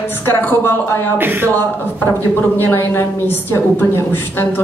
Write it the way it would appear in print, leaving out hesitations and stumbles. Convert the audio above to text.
Zkrachoval a já bych byla pravděpodobně na jiném místě úplně už tento.